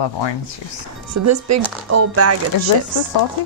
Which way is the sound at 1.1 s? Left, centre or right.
Right.